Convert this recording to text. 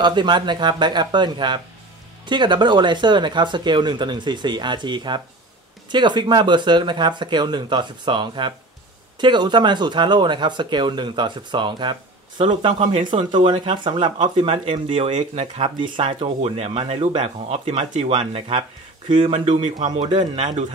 Optimus นะครับ Black Apple ครับ เทียบกับ Double O Riser นะครับสเกล1ต่อ144 RG ครับ เทียบกับ Figma Berserk นะครับสเกล1ต่อ12 ครับ เทียบกับอุลตร้าแมนสูทาโร่นะครับสเกล1ต่อ12 ครับ สรุปตามความเห็นส่วนตัวนะครับสำหรับ Optimus MDLX นะครับดีไซน์ตัวหุ่นเนี่ยมาในรูปแบบของ Optimus G1 นะครับคือมันดูมีความ modern นะดู